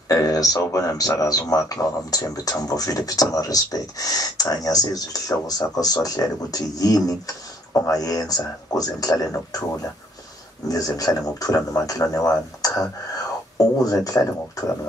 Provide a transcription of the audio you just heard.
Sawubona msakazi, uMark lo kaMthembu Thambovile, Pietermaritzburg. Cha, ngiyasizwa isihloko sakho sohlelo ukuthi yini ongayenza kuze ngihlale nokuthula, ngize ngihlale ngokuthula nomakhelwane wami. Cha, ukuze ngihlale ngokuthula.